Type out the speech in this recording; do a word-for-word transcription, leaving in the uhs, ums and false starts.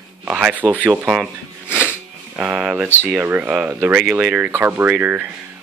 A high flow fuel pump. Uh, let's see, uh, uh, the regulator, carburetor.